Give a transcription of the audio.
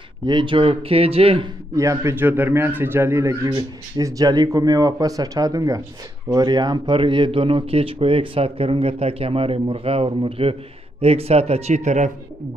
ये जो केज है, यहाँ पे जो दरमियान से जाली लगी हुई, इस जाली को मैं वापस हटा दूंगा और यहाँ पर ये दोनों केज को एक साथ करूँगा ताकि हमारे मुर्गा और मुर्गे एक साथ अच्छी तरह।